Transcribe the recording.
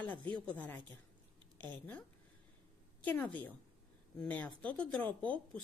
Άλλα δύο ποδαράκια. Ένα και ένα δύο. Με αυτόν τον τρόπο που